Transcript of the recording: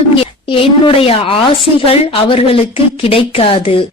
என்னுடைய ஆசிகள் அவர்களுக்கு கிடைக்காது.